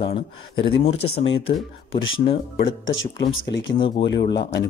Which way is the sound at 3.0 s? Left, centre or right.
Left.